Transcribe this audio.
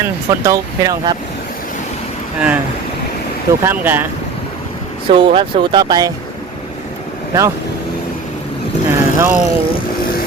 ฝนตกพี่น้องครับ ตู้คำกะ สู้ครับ สู้ต่อไปเนาะ เฮา